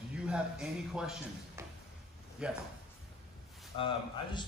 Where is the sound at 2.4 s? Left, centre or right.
Centre.